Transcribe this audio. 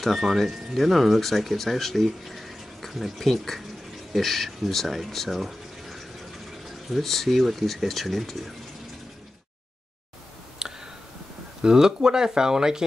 Stuff on it. The other one looks like it's actually kind of pink-ish inside. So let's see what these guys turn into. Look what I found when I came.